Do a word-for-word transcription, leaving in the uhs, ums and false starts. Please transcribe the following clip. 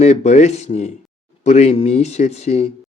Небесній, при місяці.